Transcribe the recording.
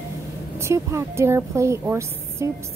2-pack dinner plate or soup